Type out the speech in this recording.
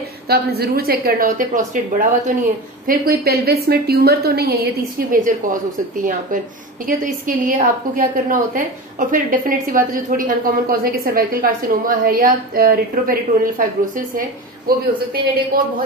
तो आपने जरूर चेक करना होता है प्रोस्टेट बढ़ा हुआ तो नहीं है। फिर कोई पेल्विस में ट्यूमर तो नहीं है, ये तीसरी मेजर कॉज हो सकती है यहाँ पर, ठीक है। तो इसके लिए आपको क्या करना होता है, और फिर डेफिनेट सी बात है जो थोड़ी अनकॉमन कॉज है कि सर्वाइकल कार्सिनोमा है या रिट्रोपेरिटोनियल फाइब्रोसिस है, वो भी हो सकते हैं। एंड एक और बहुत